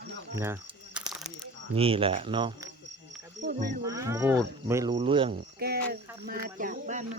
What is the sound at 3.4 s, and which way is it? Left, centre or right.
Speech, right.